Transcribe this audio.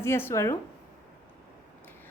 আছোঁ আৰু।